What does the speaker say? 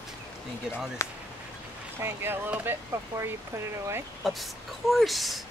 You get all this. Can I get a little bit before you put it away? Of course.